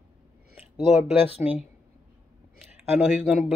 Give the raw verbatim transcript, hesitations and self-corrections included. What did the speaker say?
Lord bless me. I know he's gonna bless.